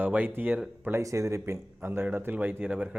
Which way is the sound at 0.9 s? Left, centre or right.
Right.